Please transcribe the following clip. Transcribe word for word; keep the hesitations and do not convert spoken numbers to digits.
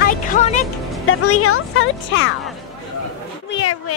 Iconic Beverly Hills Hotel. We are with